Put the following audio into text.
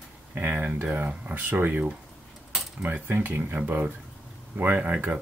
And I'll show you my thinking about why I got